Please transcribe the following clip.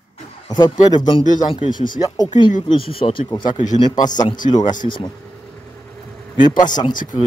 Ça fait près de 22 ans que je suis ici. Il n'y a aucun jour que je suis sorti comme ça que je n'ai pas senti le racisme. Je n'ai pas senti que